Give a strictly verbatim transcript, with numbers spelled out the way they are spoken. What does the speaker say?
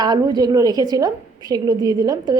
আলু যেগুলো রেখেছিলাম সেগুলো দিয়ে দিলাম। তবে।